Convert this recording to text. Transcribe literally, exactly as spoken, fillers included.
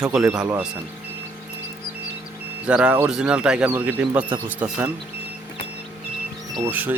সকলে ভালো আছেন। যারা অরিজিনাল টাইগার মুরগির ডিম বাচ্চা খুঁজতেছেন, অবশ্যই।